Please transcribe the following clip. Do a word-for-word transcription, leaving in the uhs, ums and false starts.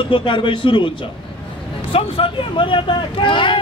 को कारबाही सुरु हुन्छ। संसदीय मर्यादा।